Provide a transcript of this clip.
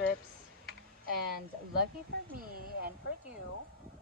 Strips. And lucky for me and for you,